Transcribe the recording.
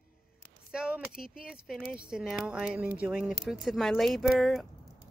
So my teepee is finished, and now I am enjoying the fruits of my labor.